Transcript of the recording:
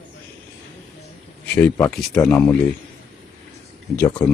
সেই পাকিস্তান আমলে যখন।